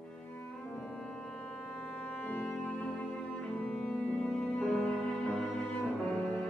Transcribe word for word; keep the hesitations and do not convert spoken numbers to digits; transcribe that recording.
(no speech)